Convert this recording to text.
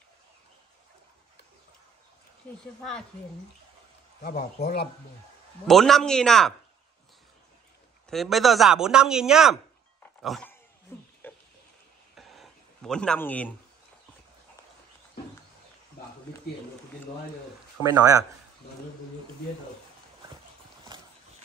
Ta bảo có lắm. 45 nghìn à? Thế bây giờ giả 45 nghìn nhá. 45 nghìn. Bà không biết tiền đâu, không biết nói đâu. Không biết nói à? Bao nhiêu không biết đâu.